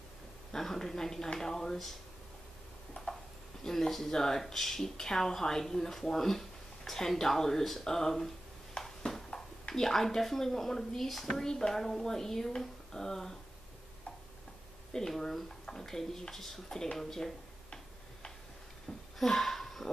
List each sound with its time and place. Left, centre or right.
0.5 s speech: centre
3.6 s speech: centre
8.7 s a sound: centre
11.2 s speech: centre
14.9 s speech: centre
18.9 s a sound: left
19.2 s speech: centre